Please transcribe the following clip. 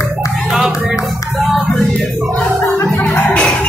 It's all for you.